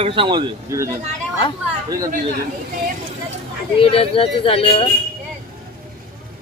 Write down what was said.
सांग माझे 1.5 dozen. 1.5 dozen. 1.5 डझनाचं झालं.